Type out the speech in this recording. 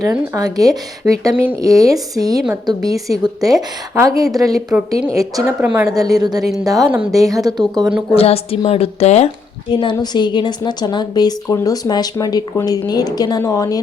ಹಾಗೆ vitamin A, C ಮತ್ತು B ಸಿಗುತ್ತೆ. ಹಾಗೆ ಇದರಲ್ಲಿ ಪ್ರೋಟೀನ್ ಹೆಚ್ಚಿನ ಪ್ರಮಾಣದಲ್ಲಿರುವುದರಿಂದ ನಮ್ಮ ದೇಹದ ತೂಕವನ್ನು ಕೂಡ ಜಾಸ್ತಿ ಮಾಡುತ್ತೆ. ನಾನು ಸಿಹಿಗೆಣಸನ್ನ ಚೆನ್ನಾಗಿ ಬೇಯಿಸ್ಕೊಂಡು ಸ್ಮ್ಯಾಶ್ ಮಾಡಿ ಇಟ್ಕೊಂಡಿದ್ದೀನಿ. ಇದಕ್ಕೆ ನಾನು ಆನಿಯನ್.